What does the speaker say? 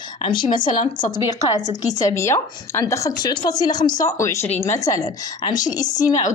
غنمشي مثلا التطبيقات الكتابية غندخل 9.25 مثلا. غنمشي الاستماع.